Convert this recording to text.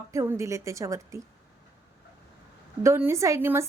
ठेवून दिले त्याच्यावरती. दोन्ही साईडनी मस्त.